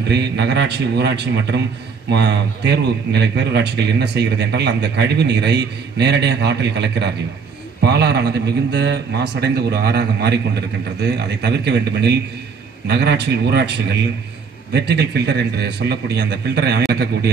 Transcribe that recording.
நகராட்சி, ஊராட்சி மற்றும் தேர்வு நிலை பேரூராட்சிகள் என்ன செய்கிறது என்றால் அந்த கழிவு நீரை நேரடியாக ஆற்றில் கலக்கிறார்கள். பாலாறானது மிகுந்த மாசடைந்த ஒரு ஆறாக மாறிக்கொண்டிருக்கின்றது. அதை தவிர்க்க வேண்டுமெனில் நகராட்சிகள், ஊராட்சிகள் வெர்டிகல் ஃபில்டர் என்று சொல்லக்கூடிய அந்த ஃபில்டரை அமைக்கக்கூடிய.